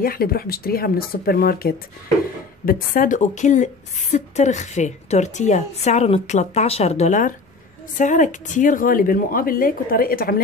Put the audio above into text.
لي بروح بشتريها من السوبر ماركت. بتصدقوا كل 6 رغفة تورتيا سعرهم 13 دولار، سعرها كتير غالي بالمقابل. ليكو طريقة عملها.